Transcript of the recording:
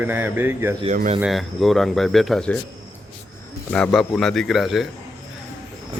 અહીંયા બેસી ગયા છીએ અમે ને ગૌરાંગભાઈ બેઠા છે અને આ બાપુના દીકરા છે.